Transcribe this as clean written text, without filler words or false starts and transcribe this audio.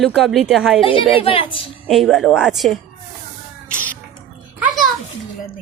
আলু কাবলিতে হায় রে, এইবারও আছে।